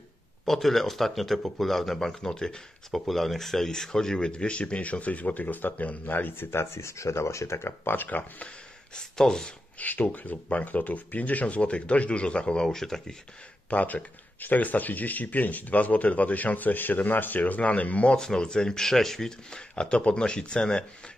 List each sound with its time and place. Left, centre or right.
0.5 s a man's voice: centre
2.0 s speech: left
2.9 s a man's voice: centre
4.2 s speech: left
8.0 s speech: left
8.9 s speech: left
9.8 s speech: left
11.4 s speech: left
12.6 s a man's voice: centre
13.7 s speech: left
14.4 s speech: left
17.6 s speech: left
18.1 s a man's voice: left
19.7 s speech: left